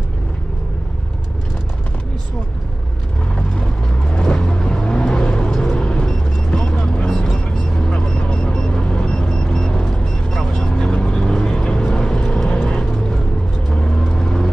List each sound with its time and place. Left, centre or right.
3.3 s vehicle: centre
7.2 s vehicle: centre
12.8 s vehicle: centre